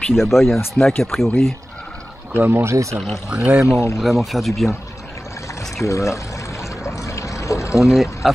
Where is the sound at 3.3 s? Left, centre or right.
Right.